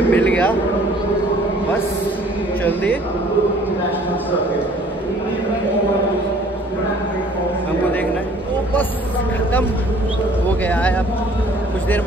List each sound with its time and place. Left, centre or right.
0.1 s speech: centre
2.6 s speech: centre
10.7 s speech: centre